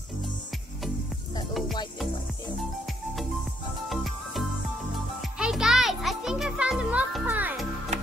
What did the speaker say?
That little white bit right there. Hey guys, I think I found a moth pond.